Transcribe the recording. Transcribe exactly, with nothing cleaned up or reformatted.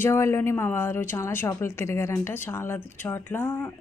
విజయవాడలోని మా వారు చాలా షాపులు తిరిగారంట. చాలా చోట్ల.